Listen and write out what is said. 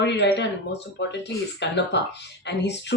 Writer, and most importantly, he's Kannappa, and he's true.